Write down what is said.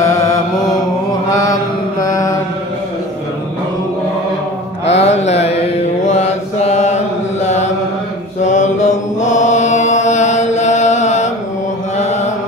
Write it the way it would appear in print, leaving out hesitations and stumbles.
Muhammad alaihi wasallam, sallallahu ala.